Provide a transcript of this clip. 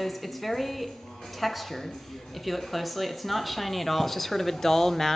It's very textured. If you look closely, it's not shiny at all. It's just sort of a dull matte.